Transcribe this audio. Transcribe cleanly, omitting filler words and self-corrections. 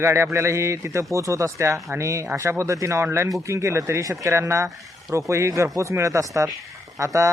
गाडी आपल्याला ही तिथं पोच होत असत्या आणि अशा पद्धतीनं ऑनलाईन बुकिंग केलं तरी शेतकऱ्यांना रोपं ही घरपोच मिळत असतात. आता.